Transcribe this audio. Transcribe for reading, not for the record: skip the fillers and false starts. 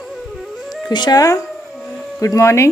Khusha, good morning.